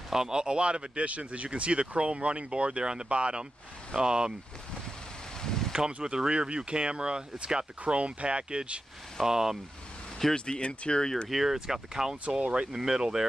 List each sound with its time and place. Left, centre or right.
0.1 s speech: right
3.1 s speech: right
3.9 s speech: right
5.4 s a sound: centre
6.0 s speech: right
7.8 s speech: right
9.2 s speech: centre
10.3 s speech: left
11.2 s speech: centre
11.6 s speech: centre